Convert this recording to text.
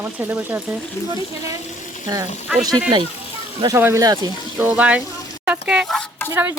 আমার ছেলে বসে আছে। হ্যাঁ, ওর শীত নাই। আমরা সবাই মিলে আছি। তো বাই। আজকে নিরামিষ।